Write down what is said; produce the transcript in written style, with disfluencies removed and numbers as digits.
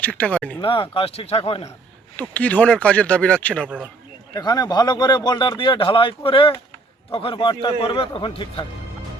ঠিকঠাক হয়নি? না, কাজ ঠিকঠাক হয় না। তো কি ধরনের কাজের দাবি রাখছেন আপনারা? এখানে ভালো করে বোল্ডার দিয়ে ঢালাই করে তখন বাঁধটা করবে, তখন ঠিক থাকবে।